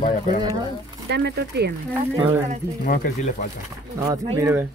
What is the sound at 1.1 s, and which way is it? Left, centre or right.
Speech, right.